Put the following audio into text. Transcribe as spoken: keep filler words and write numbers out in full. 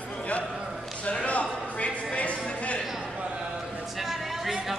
Yep. Set it up. Create space and then hit it. That's it. Green.